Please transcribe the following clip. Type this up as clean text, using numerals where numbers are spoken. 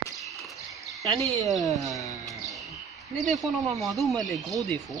يعني les défauts normalement هذوما les gros défauts.